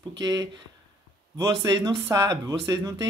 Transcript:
Porque vocês não sabem, vocês não têm.